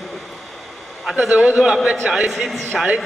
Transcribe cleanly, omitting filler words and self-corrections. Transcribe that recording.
आता जवळजवळ आपल्या शाळेत.